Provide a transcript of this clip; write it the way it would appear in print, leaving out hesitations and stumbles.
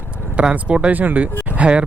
Transportation ഉണ്ട്. Hair.